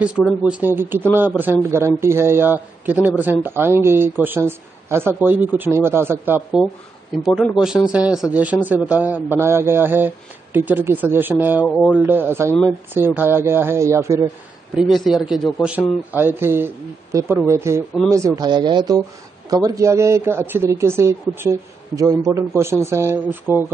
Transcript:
Student पूछते हैं कि कितना परसेंट गारंटी है या कितने परसेंट आएंगे क्वेश्चंस, ऐसा कोई भी कुछ नहीं बता सकता आपको। इंपॉर्टेंट क्वेश्चंस हैं, सजेशन से बनाया गया है, टीचर की सजेशन है, ओल्ड असाइनमेंट से उठाया गया है या फिर प्रीवियस ईयर के जो क्वेश्चन आए थे, पेपर हुए थे, उनमें से उठाया गया है। तो कवर किया गया है एक अच्छे तरीके से, कुछ जो इम्पोर्टेंट क्वेश्चंस हैं उसको।